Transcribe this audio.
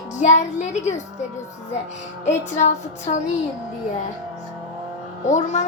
Yerleri gösteriyor size. Etrafı tanıyın diye. Ormana.